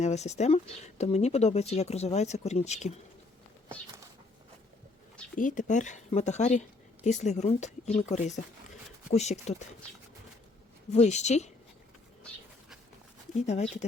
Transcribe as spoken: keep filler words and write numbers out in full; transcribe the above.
Система, то мені подобається, як розвиваються корінчики. І тепер Матахарі, кислий ґрунт і микориза. Кущик тут вищий. І давайте.